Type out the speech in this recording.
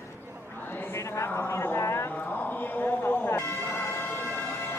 โอเคนะครับตรงนี้นะครับ 1 2 3